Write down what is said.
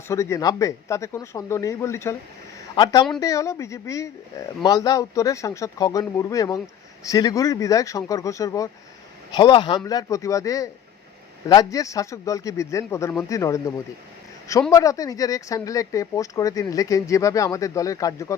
আসরে যে নামবে তাতে কোনো সন্দেহ নেই বললেই চলে। আর তেমনটাই হলো বিজেপির মালদা উত্তরের সাংসদ খগেন মুর্মু এবং শিলিগুড়ির বিধায়ক শঙ্কর ঘোষের উপর হওয়া হামলার প্রতিবাদে রাজ্যের শাসক দলকে বিঁধলেন প্রধানমন্ত্রী নরেন্দ্র মোদী। সোমবার রাতে নিজের এক স্যান্ডেলে একটি পোস্ট করে তিনি লেখেন, যেভাবে আমাদের দলের কার্যকর্তা